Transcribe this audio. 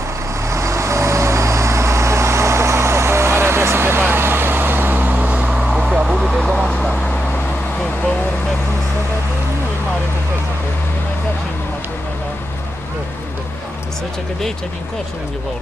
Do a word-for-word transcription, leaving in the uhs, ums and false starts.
Deci, o găsit-o că are adresă de Baia Mare. O fi avut viteză mașina. După urme, cum se vede, nu-i mare viteză, că înaintea și numai până la loc unde. Se zice că de aici, din coș, undeva.